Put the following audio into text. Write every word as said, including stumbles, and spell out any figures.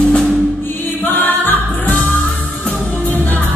И понапрасну не.